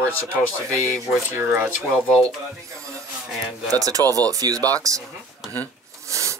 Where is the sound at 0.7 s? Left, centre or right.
Right.